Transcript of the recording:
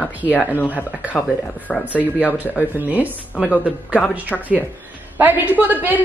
Up here, and it'll have a cupboard at the front. So you'll be able to open this. Oh my God, the garbage truck's here. Babe, did you put the bin